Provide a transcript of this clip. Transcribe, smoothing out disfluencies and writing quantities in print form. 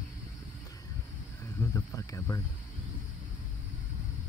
Who the fuck ever.